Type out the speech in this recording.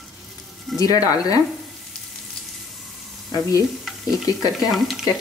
जीरा डाल रहे हैं। अब ये एक एक करके हम।